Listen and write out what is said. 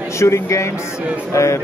Shooting games.